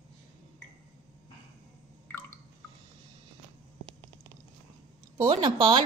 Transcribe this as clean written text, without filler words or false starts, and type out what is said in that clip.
இப்போது நான் பால்